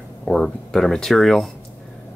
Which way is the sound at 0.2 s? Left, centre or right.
Centre.